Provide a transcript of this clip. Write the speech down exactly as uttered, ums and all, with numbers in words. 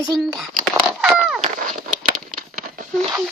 Bazinga. Ah!